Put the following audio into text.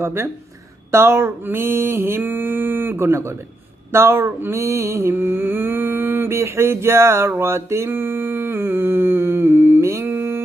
হবে। তারমিহিম গুণা করবেন। তারমিহিম বিহিজারাতিম মিন।